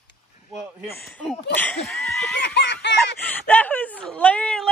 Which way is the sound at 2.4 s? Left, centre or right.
Left.